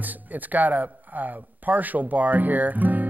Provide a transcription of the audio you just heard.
It's got a partial bar here.